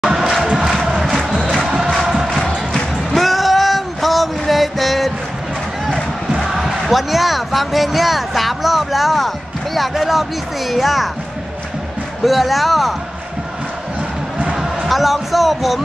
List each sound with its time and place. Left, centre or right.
0.0 s cheering: centre
2.2 s music: centre
3.1 s music: centre
6.5 s a man's voice: centre
12.3 s speech: centre
14.5 s a sound: centre
14.9 s speech: centre